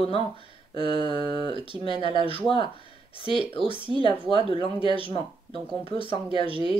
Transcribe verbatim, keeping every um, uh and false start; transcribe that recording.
Euh, qui mène à la joie. C'est aussi la voie de l'engagement. Donc on peut s'engager.